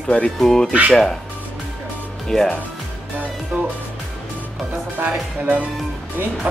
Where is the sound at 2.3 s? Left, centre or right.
Centre.